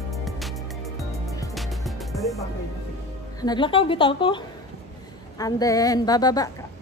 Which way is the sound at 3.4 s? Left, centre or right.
Centre.